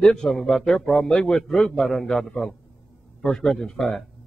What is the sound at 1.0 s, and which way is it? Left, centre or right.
Speech, centre.